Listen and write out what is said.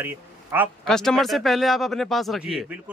आप कस्टमर से पहले आप अपने पास रखिए। बिल्कुल।